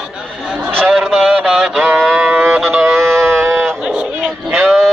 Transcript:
Czarna Madonno.